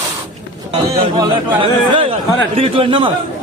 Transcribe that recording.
এদিকে।